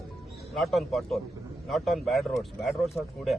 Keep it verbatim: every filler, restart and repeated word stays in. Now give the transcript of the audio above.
Not on pothole, not on bad roads. Bad roads are today.